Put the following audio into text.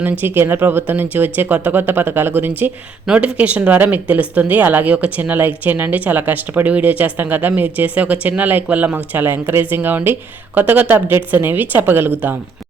నుంచి, కేంద్ర ప్రభుత్వం నుంచి వచ్చే కొత్త కొత్త పథకాల గురించి నోటిఫికేషన్ ద్వారా మీకు తెలుస్తుంది. అలాగే ఒక చిన్న లైక్ చేయండి. చాలా కష్టపడి వీడియో చేస్తాం కదా, మీరు చేసే ఒక చిన్న లైక్ వల్ల మాకు చాలా ఎంకరేజింగ్గా ఉండి కొత్త కొత్త అప్డేట్స్ అనేవి చెప్పగలుగుతాం.